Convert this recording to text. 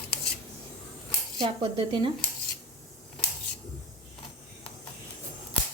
या पद्धतीनं.